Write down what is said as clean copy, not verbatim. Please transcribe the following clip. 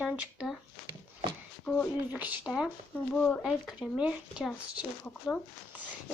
Çıktı. Bu yüzük işte. Bu el kremi. Kiraz çiçeği kokulu.